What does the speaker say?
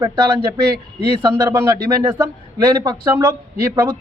పెట్టాలని చెప్పి ఈ సందర్భంగా డిమాండ్ చేస్తాం. లేని పక్షంలో ఈ ప్రభుత్వం.